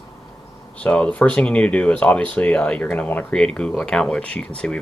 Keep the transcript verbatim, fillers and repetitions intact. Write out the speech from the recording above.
So the first thing you need to do is obviously uh, you're gonna wanna create a Google account, which you can see we've